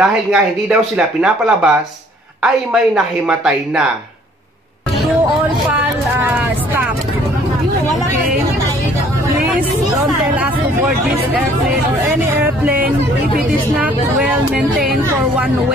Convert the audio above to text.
Dahil nga hindi daw sila pinapalabas, ay may nahimatay na. To all PAL staff, okay? Please don't tell us to board this airplane or any airplane if it is not well maintained for one way.